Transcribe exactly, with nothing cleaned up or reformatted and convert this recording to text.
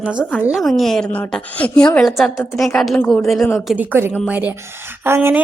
നല്ല ഭംഗിയായിരുന്നു കേട്ടോ. ഞാൻ വെള്ളച്ചാട്ടത്തിനെക്കാട്ടിലും കൂടുതൽ നോക്കിയത് ഈ കുരങ്ങന്മാരെയാണ്. അങ്ങനെ.